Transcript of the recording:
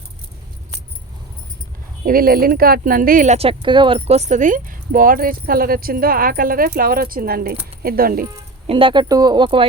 ఇవి లెలిన్ కాటన్ అండి. ఇలా చక్కగా వర్క్ వస్తుంది. బార్డర్ కలర్ వచ్చిందో ఆ కలరే ఫ్లవర్ వచ్చిందండి. ఇద్దండి, ఇందాక 2 ఒక.